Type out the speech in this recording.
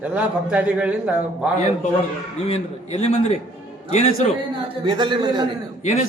ಎಲ್ಲ ಭಕ್ತಾದಿಗಳಿಂದ ಭಾಳ. ಏನ್ ಪವರ್? ನೀವೇನ್ರಿ, ಎಲ್ಲಿ ಬಂದ್ರಿ? ಏನ್ ಹೆಸರು? ಬೀದರ್ಲಿ ಬಂದೇವ್ರಿ. ಏನ್ ಹೆಸರು?